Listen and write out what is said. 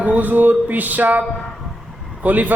হুজুর, পীর সাহেব, খলিফা।